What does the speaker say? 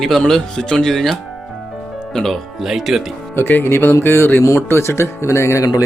ഇനിയിപ്പോൾ നമ്മൾ switch on ചെയ്ത് കഴിഞ്ഞാൽ കണ്ടോ, ലൈറ്റ് കത്തി. ഓക്കെ, ഇനിയിപ്പോൾ നമുക്ക് റിമോട്ട് വെച്ചിട്ട് ഇവനെ എങ്ങനെ കൺട്രോൾ.